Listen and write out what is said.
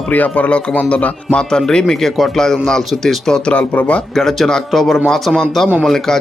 ప్రియ పరలోకమందున మా తండ్రి, మీకే కోట్లాది వందనాలు, స్తుతి స్తోత్రాలు ప్రభా. గడిచిన అక్టోబర్ మాసం అంతా మమ్మల్ని.